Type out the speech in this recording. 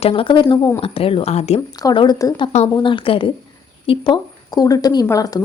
മാറ്റങ്ങളൊക്കെ വരുന്നു പോകും, അത്രയേ ഉള്ളൂ. ആദ്യം കുട കൊടുത്ത് തപ്പാൻ പോകുന്ന ആൾക്കാർ ഇപ്പോൾ കൂടിട്ട് മീൻ വളർത്തുന്നു.